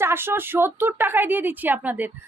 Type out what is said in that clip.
470 টাকায় দিয়ে দিচ্ছি আপনাদের।